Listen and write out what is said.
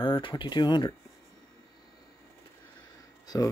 R2200. So